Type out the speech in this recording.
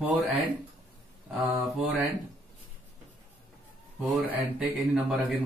4 and 4 and 4 and take any number again.